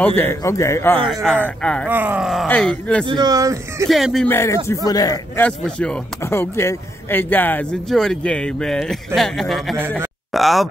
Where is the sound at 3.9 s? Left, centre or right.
Centre.